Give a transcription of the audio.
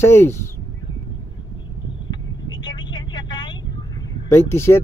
6. ¿Y qué vigencia trae? 27.